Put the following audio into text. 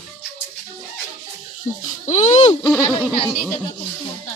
Ano, ina, di daga kusmutan.